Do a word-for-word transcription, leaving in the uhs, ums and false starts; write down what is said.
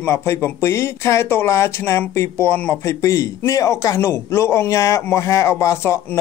ម្ភៃប្រាំពីរ ខែតុលា ឆ្នាំពីរពាន់ម្ភៃពីរ។ នាឱកាសនោះ លោកអង្គញាមហាឧបាសក